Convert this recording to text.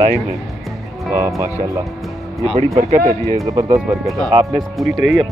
Lime है, वाह माशाल्लाह, ये बड़ी बरकत है जी, ये ज़बरदस्त बरकत है। आपने पूरी ट्रे ही।